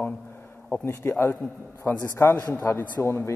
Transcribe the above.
Ob nicht die alten franziskanischen Traditionen.